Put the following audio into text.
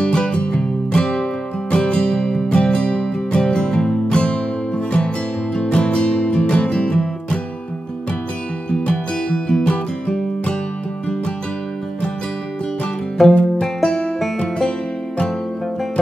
(no speech)